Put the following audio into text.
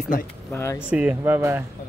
Bye. See you. Bye bye.